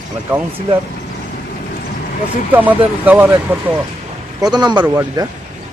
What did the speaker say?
মানে কাউন্সিলর তো আমাদের দেওয়ার একমাত্র। কত নাম্বার ওয়ার্ড এটা?